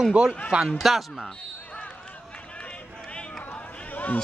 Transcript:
Un gol fantasma.